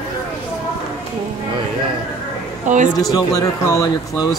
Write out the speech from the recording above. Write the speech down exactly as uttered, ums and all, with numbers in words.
Oh, yeah. Oh, it's just don't let her crawl on your clothes.